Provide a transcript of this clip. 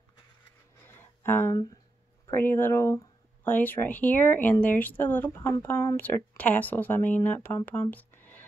Pretty little lace right here, and there's the little pom-poms, or tassels, I mean, not pom-poms.